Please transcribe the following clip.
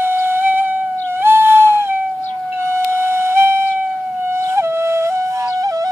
(no speech)